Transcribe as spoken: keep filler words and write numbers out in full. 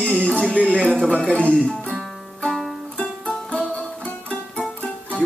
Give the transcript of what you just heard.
Ci lela tabakali.